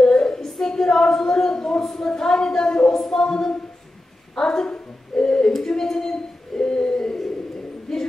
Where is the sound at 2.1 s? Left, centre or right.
Left.